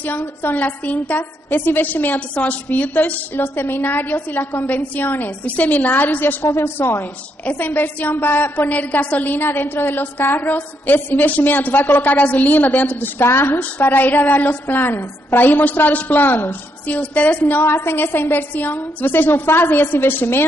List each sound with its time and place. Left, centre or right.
0.0 s a woman's voice: left
2.1 s a woman's voice: left
17.4 s a woman's voice: left